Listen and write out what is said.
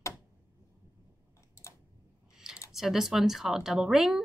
So this one's called Double Ring.